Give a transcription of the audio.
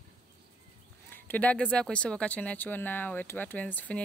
Twidha gezaaku ekisoboka kyonakyona we tuba tufunye.